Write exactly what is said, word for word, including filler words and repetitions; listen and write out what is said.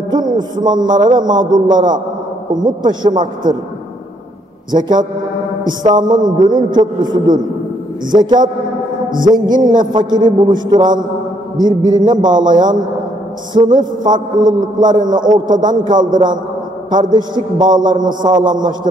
Bütün Müslümanlara ve mağdurlara umut taşımaktır. Zekat, İslam'ın gönül köprüsüdür. Zekat, zenginle fakiri buluşturan, birbirine bağlayan, sınıf farklılıklarını ortadan kaldıran, kardeşlik bağlarını sağlamlaştıran.